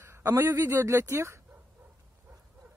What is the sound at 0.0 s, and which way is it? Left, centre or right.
Speech, right.